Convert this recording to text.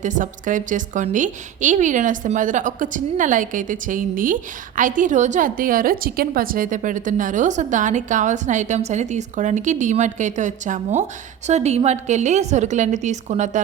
Subscribe చేసుకోండి. ఈ video నచ్చితే మాత్రం ఒక చిన్న లైక్ అయితే చేయండి. అయితే ఈరోజు అత్తయ్య గారు చికెన్ పచ్చడి అయితే పెడుతున్నారు. సో దానికి కావాల్సిన ఐటమ్స్ అన్ని తీసుకోవడానికి డీమార్ట్కి అయితే వచ్చాము. సో డీమార్ట్కి వెళ్ళి సరుకులన్నీ తీసుకున్న.